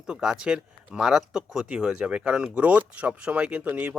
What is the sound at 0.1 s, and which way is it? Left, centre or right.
Speech, centre.